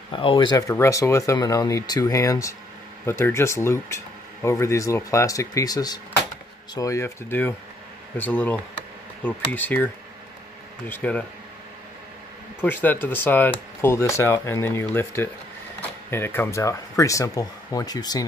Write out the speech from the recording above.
I always have to wrestle with them and I'll need two hands, but they're just looped over these little plastic pieces. So all you have to do, there's a little piece here. You just got to push that to the side, pull this out, and then you lift it and it comes out. Pretty simple once you've seen